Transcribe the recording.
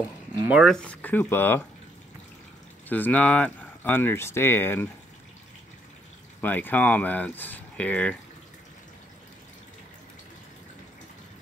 Marth Koopa does not understand my comments here.